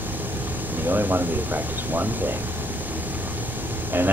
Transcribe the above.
And he only wanted me to practice one thing. And